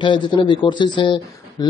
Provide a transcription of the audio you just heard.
हैं, जितने भी कोर्सेज हैं।